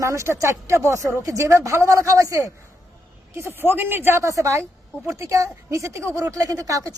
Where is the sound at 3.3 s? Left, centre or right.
Right.